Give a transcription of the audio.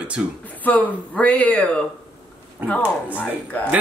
Too. For real. Oh my God.